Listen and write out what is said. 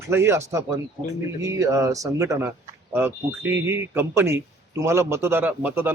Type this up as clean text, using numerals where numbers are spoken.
कुठलंही आस्थापन, कुठलीही संघटना, कुठलीही कंपनी तुम्हाला मतदान.